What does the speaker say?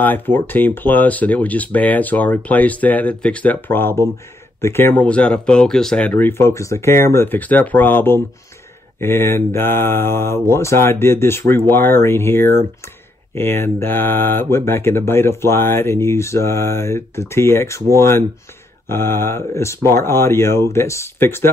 14 Plus, and it was just bad, so I replaced that. It fixed that problem. The camera was out of focus. I had to refocus the camera. That fixed that problem. And once I did this rewiring here and went back into Betaflight and used the TX1 Smart Audio, that's fixed that